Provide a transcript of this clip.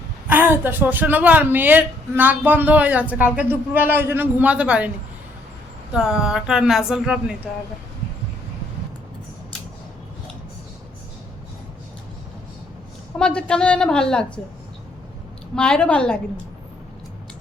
তা সর্ষে নেবো। আর মেয়ের নাক বন্ধ হয়ে যাচ্ছে, কালকে দুপুরবেলা ওই জন্য ঘুমাতে পারিনি, তা একটা ন্যাজাল ড্রপ নিতে হবে। আমার যে কেন জানি না ভালো লাগছে, মায়েরও ভালো লাগেনি।